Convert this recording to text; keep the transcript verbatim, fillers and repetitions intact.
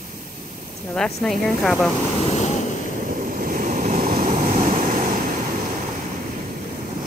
It's our last night here in Cabo.